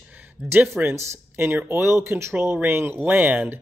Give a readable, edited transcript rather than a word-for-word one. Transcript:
Difference in your oil control ring land.